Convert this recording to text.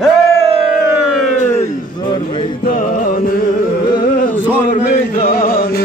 Hey! Zor meydanı, zor meydanı.